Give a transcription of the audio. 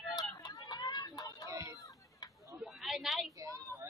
All right, nice.